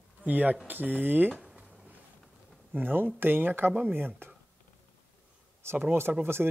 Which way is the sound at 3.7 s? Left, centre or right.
Right.